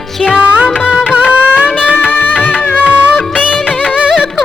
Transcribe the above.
ശ്യാമവാനം നോക്കി.